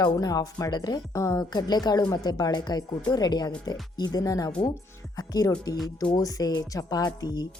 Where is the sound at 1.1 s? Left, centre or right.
Left.